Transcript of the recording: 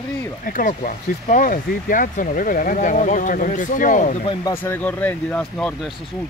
Arriva. Eccolo qua, si piazzano proprio davanti alla vostra concessione. Nord, poi in base alle correnti da nord verso sud.